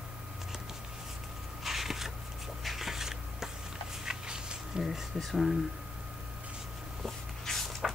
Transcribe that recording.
There's this one.